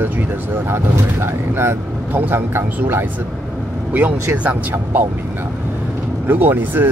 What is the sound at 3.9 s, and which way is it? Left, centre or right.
Speech, right.